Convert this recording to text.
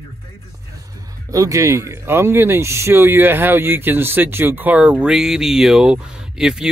Okay, I'm gonna show you how you can set your car radio if you